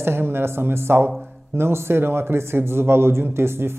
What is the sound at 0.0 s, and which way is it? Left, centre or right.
A man's voice, right.